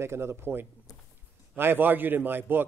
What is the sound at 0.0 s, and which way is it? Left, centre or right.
Speech, right.